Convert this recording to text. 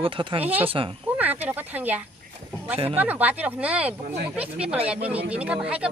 Thathang sasa. Kuno ati rok thangya. Waisa kono bati rok ne buku pis pi palaya bini tini ka bahai ka.